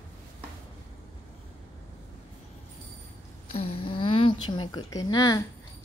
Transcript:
Sumagot ka na.